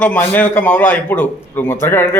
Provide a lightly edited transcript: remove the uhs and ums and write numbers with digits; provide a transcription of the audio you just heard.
మమేకం అవలా. ఇప్పుడు ముద్రగడ.